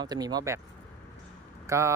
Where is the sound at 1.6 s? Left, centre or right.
Centre.